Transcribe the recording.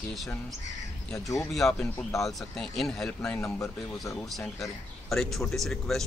या जो भी आप इनपुट डाल सकते हैं इन हेल्पलाइन नंबर पे, वो ज़रूर सेंड करें। और एक छोटी सी रिक्वेस्ट।